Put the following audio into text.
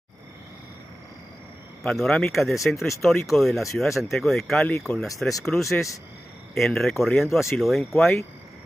Panorámica del centro histórico de la ciudad de Santiago de Cali con las tres cruces en recorriendo a Siloé Cuay.